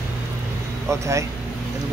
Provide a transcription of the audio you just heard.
Okay. And